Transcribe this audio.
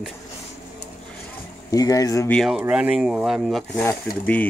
You guys will be out running while I'm looking after the bees.